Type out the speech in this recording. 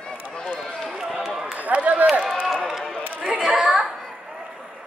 大丈夫。